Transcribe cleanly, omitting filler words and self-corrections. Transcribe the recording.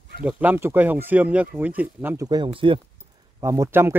Được 50 cây hồng xiêm nhé quý anh chị, 50 cây hồng xiêm và 100 cây.